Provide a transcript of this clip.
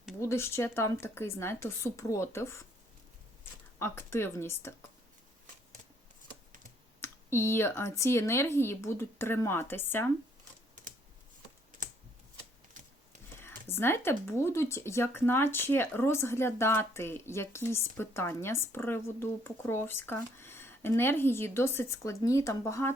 Буде ще там такий, знаєте, супротив, активність так. І ці енергії будуть триматися. Знаєте, будуть як наче розглядати якісь питання з приводу Покровська. Енергії досить складні, там багато.